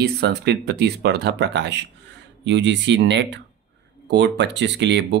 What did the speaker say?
Sanskrit Pratispardha Prakash UGC NET code 25 के लिए book.